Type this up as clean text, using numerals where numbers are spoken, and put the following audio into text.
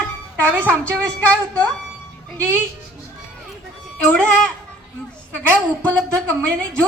त्यावेळेस आमच्या वेळेस काय होतं की एवढ्या सगळ्या उपलब्ध कंपनी जो.